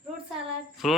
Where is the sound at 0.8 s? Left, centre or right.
Centre.